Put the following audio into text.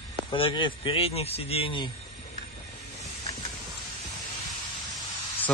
Подогрев передних сидений.